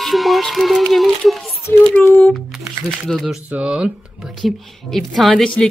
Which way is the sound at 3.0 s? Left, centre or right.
Centre.